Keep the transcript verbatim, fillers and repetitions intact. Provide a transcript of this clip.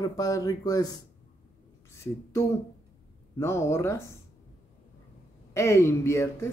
Padre Rico es, si tú no ahorras e inviertes,